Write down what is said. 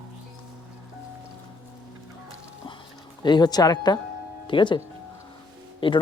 এই হচ্ছে আরেকটা, ঠিক আছে। এই।